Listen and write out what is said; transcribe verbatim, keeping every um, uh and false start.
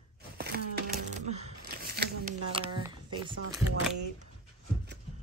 Um, there's another face off wipe.